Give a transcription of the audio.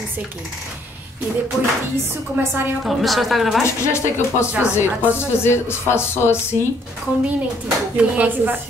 Não sei o quê. E depois disso começarem a apontar. Mas já está a gravar? Mas que gesto é que eu posso fazer? Posso fazer, faço só assim? Combinem, tipo, quem é que vai.